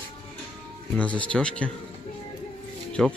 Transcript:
На застежке. Теплый.